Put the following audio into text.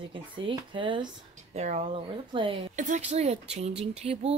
You can see, because they're all over the place. It's actually a changing table.